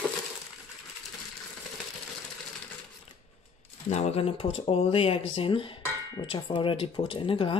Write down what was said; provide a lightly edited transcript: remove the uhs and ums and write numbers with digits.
Now we're going to put all the eggs in, which I've already put in a glass.